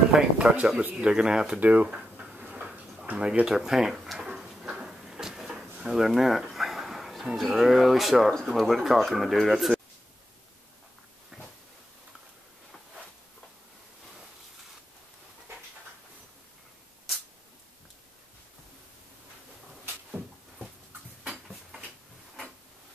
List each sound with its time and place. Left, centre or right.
0.1 s speech: centre
1.6 s speech: right
1.9 s a sound: centre
3.2 s speech: centre
4.4 s drawer open or close: centre
8.5 s speech: centre
21.3 s a sound: centre